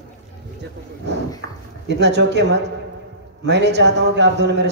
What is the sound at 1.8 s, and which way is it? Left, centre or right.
A man's voice, right.